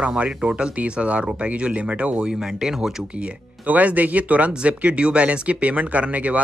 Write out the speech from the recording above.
हमारी टोटल 30,000 रुपए की जो लिमिट है वो भी मेंटेन हो चुकी है। तो गाइस देखिए तुरंत जिप की ड्यू बैलेंस की पेमेंट करने के बाद।